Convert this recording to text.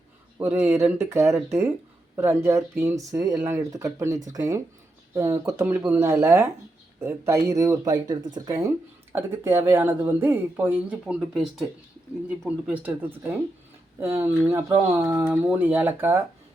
ஒரு 2 கேரட்டு, ஒரு 5-6 பீன்ஸு எல்லாம் எடுத்து கட் பண்ணி வச்சுருக்கேன். கொத்தமல்லி புதினா இலை, தயிர் ஒரு பாக்கெட் எடுத்து வச்சுருக்கேன். அதுக்கு தேவையானது வந்து இப்போது இஞ்சி பூண்டு பேஸ்ட்டு எடுத்து வச்சுருக்கேன். அப்புறம் 3 ஏலக்காய்.